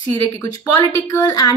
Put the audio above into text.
सीरे की कुछ political and